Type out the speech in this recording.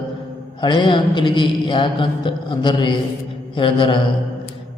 ಹಳೆಯ ಅಂಕಲಿಗಿ ಯಾಕಂತ ಅಂದರ್ರಿ ಹೇಳ್ದರ.